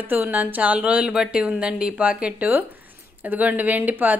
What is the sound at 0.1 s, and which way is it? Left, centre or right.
A woman's voice, right.